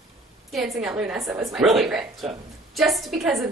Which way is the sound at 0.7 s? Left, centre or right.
Centre.